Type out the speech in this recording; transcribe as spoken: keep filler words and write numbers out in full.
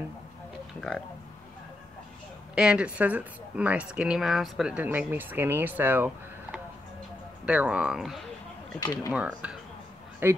Okay. And it says it's my skinny mask, but it didn't make me skinny, so they're wrong. It didn't work. It